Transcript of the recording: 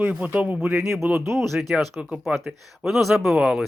І по тому бур'яні було дуже тяжко копати, воно забивалося.